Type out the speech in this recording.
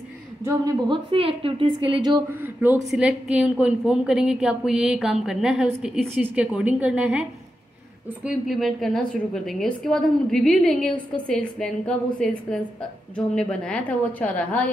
जो हमने बहुत सी एक्टिविटीज़ के लिए जो लोग सिलेक्ट किए उनको इन्फॉर्म करेंगे कि आपको ये काम करना है, उसके इस चीज़ के अकॉर्डिंग करना है, उसको इम्प्लीमेंट करना शुरू कर देंगे। उसके बाद हम रिव्यू लेंगे उसका सेल्स प्लान का, वो सेल्स प्लान जो हमने बनाया था वो अच्छा रहा।